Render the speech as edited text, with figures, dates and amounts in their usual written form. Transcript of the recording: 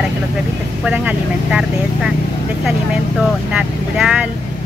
Para que los bebitos puedan alimentar de este alimento natural.